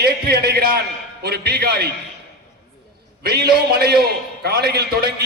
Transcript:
ஏற்றி அடைகிறான் ஒரு பீகாரி. வெயிலோ மழையோ காலையில் தொடங்கி.